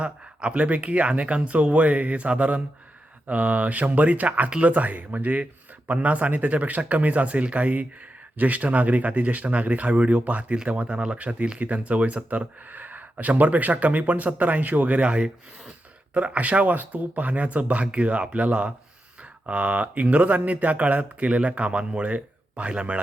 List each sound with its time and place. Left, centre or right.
0.0 s speech: right